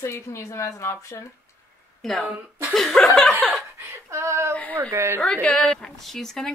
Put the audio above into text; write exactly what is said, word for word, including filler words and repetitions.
So you can use them as an option? No. Um, uh, we're good. We're good. She's gonna